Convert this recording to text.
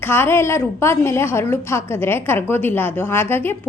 ಖಾರ ಎಲ್ಲ ರುಬ್ಬಾದ್ಮೇಲೆ ಹರಳುಪ್ಪು ಹಾಕಿದ್ರೆ ಕರ್ಗೋದಿಲ್ಲ ಅದು. ಹಾಗಾಗಿ.